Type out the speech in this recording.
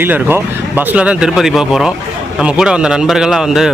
வெளியில் இருக்கோம். பஸ்ஸில் தான் திருப்பதி போக போகிறோம். நம்ம கூட வந்த நண்பர்கள்லாம் வந்து.